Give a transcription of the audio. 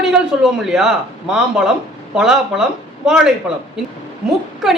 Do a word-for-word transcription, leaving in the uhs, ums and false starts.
சொல்லுவோம் இல்லையா, மாம்பழம், பலாப்பழம், வாழைப்பழம். முக்கனி.